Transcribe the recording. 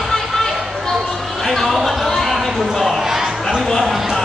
ใช่เรามี ให้น้องมาทำท่าให้ดูก่อนแล้วพี่บอสทำตาม